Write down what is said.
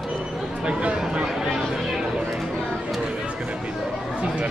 Like they'll come out with another Mandalorian season 4 that's gonna be like.